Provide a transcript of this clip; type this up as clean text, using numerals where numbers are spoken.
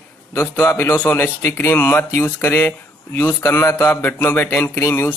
दोस्तों आप एलोसोन HD cream मत यूज़ करें, यूज़ करना तो आप बेटनोवेट N cream use.